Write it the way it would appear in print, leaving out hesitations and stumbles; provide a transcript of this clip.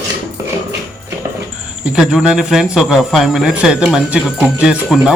ఇక్కడ చూడండి ఫ్రెండ్స్, ఒక 5 మినిట్స్ అయితే మంచిగా కుక్ చేసుకుందాం.